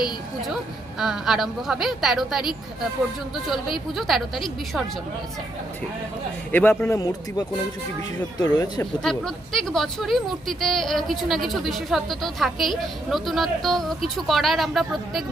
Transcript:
এই পুজো আরম্ভ হবে। 13 তারিখ পর্যন্ত চলবে এই পুজো, 13 তারিখ বিসর্জন রয়েছে। ঠিক। এবার আপনারা মূর্তি বা কোনো কিছু কি বিশেষত্ব রয়েছে? হ্যাঁ, প্রত্যেক বছরই মূর্তিতে কিছু না কিছু বিশেষত্ব তো থাকেই, নতুনত্ব কিছু করার আমরা প্রত্যেক।